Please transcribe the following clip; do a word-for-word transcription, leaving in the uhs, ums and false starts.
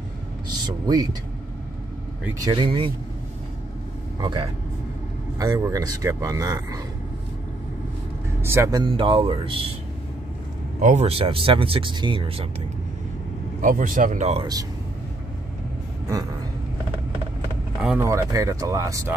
Sweet. Are you kidding me? Okay. I think we're gonna skip on that. Seven dollars. Over seven, seven sixteen or something. Over seven dollars. Uh-uh. I don't know what I paid at the last stop.